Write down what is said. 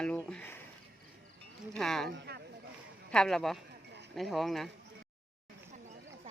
ลูก ค่ะ ทับแล้วบ่ ในท้องนะ